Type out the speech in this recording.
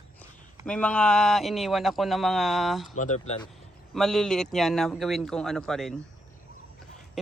May mga iniwan ako na mga Mother plant. Maliliit niya na gawin kong ano pa rin.